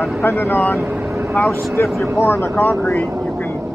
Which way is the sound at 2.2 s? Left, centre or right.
Left.